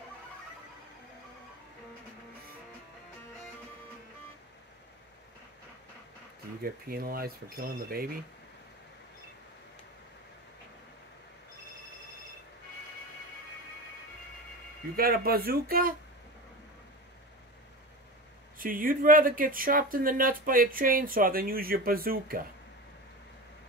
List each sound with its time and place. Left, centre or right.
6.6 s speech: right
15.0 s speech: right
18.6 s speech: right